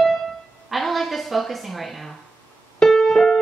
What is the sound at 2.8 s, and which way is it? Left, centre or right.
Keyboard, centre.